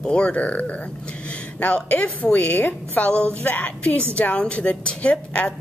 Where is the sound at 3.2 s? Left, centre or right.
Left.